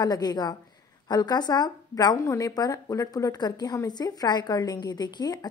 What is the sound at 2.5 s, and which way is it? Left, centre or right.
Speech, left.